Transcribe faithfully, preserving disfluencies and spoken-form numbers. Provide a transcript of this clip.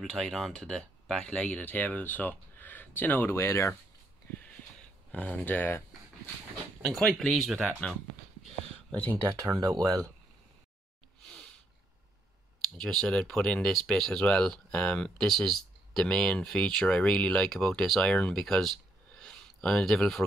Tied onto the back leg of the table, so it's in out of the way there, and uh, I'm quite pleased with that now. I think that turned out well. I just said I'd put in this bit as well. Um, this is the main feature I really like about this iron, because I'm a devil for